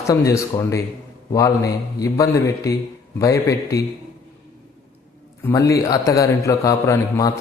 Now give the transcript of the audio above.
అర్థం చేసుకోండి. వాళ్ళని ఇబ్బంది పెట్టి భయపెట్టి మళ్ళీ అత్తగారింట్లో కాపురానికి మాత్రం.